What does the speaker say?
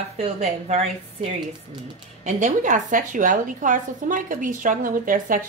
I feel that very seriously. And then we got sexuality cards. So somebody could be struggling with their sexuality.